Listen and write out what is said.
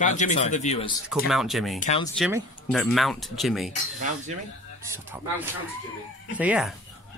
Mount Jimmy for the viewers. It's called Mount Jimmy. Count Jimmy? No, Mount Jimmy. Mount Jimmy? Shut up. Mount Counter Jimmy. So yeah.